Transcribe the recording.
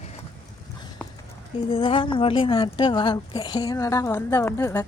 இதுதான் வெளிநாட்டு வாழ்க்கை. என்னடா வந்த வந்து.